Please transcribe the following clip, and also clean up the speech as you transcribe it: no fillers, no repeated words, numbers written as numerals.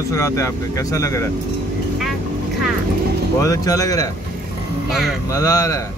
तासुरात है आपके, कैसा लग रहा है? अच्छा। बहुत अच्छा लग रहा है, मजा आ रहा है।